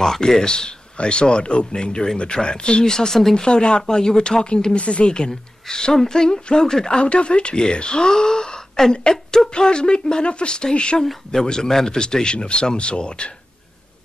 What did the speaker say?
Lock. Yes, I saw it opening during the trance. Then you saw something float out while you were talking to Mrs. Egan. Something floated out of it? Yes. An ectoplasmic manifestation. There was a manifestation of some sort.